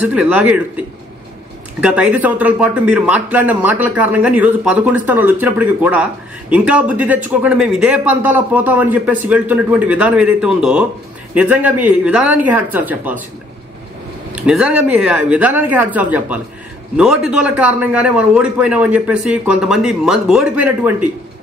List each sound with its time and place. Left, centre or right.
0.0 s speech: centre
14.3 s speech: centre